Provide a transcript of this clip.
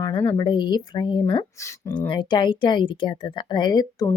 നമ്മുടെ ഈ ഫ്രെയിം ടൈറ്റായിരിക്കാത്തത്. അതായത് തുണി.